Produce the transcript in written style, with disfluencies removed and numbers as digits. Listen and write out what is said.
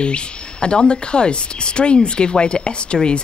And on the coast, streams give way to estuaries.